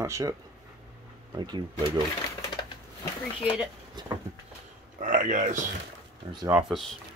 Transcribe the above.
Not ship. Thank you, Lego. Appreciate it. All right, guys. There's the office.